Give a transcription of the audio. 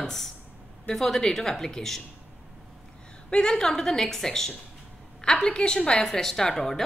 Months before the date of application. We then come to the next section. Application by a fresh start order.